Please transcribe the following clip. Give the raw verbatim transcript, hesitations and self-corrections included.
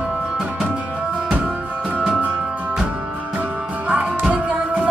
I click on.